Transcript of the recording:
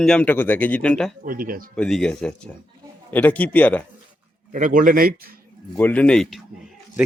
জামটা কোথায়? কেজি টেনটা ওইদিকে আছে। ওইদিকে আছে। আচ্ছা, এটা কি পেয়ারা? এটা golden eight. Golden eight. এটা।